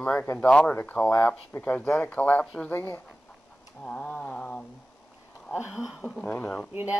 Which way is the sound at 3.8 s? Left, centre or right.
Centre.